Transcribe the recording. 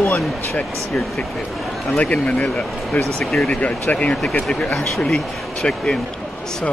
One checks your ticket. Unlike in Manila, there's a security guard checking your ticket if you're actually checked in. So.